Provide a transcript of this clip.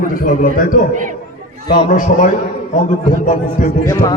খেলাধুলা, তাই তো? তা আমরা সবাই আমাদের ধূমপান মুক্ত।